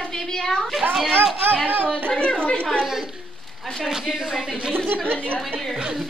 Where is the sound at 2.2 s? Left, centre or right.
Left.